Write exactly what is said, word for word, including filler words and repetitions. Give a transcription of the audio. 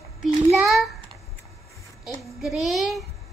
पीला, एक ग्रे।